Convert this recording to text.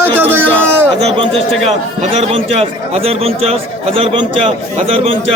1050 টাকা, 1050, 1050, 1050, 1050।